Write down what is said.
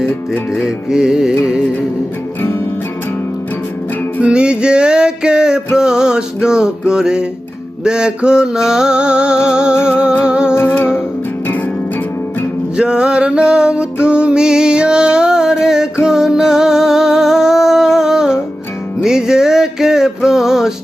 ঢেকে। নিজেকে প্রশ্ন করে দেখো না, যার নাম তুমি আর রেখো না। নিজেকে প্রশ্ন।